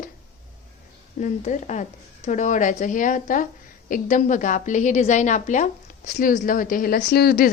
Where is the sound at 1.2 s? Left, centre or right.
Left.